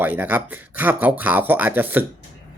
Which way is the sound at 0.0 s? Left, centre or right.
Centre.